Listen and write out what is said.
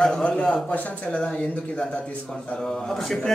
వాళ్ళు క్వశ్చన్స్ ఎలా ఎందుకు ఇదంతా తీసుకుంటారు? అప్పుడు చెప్పిన.